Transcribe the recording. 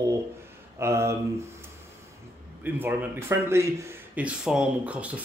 environmentally friendly, it's far more cost